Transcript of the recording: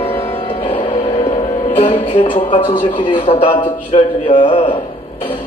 이런 개족 같은 새끼들이 다 나한테 지랄들이야.